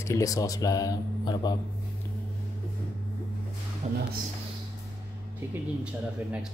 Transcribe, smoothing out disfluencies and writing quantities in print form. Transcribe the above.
इसके लिए सॉस लाया हमारा बाप। बस ठीक है जी, इंशाल्लाह फिर नेक्स्ट।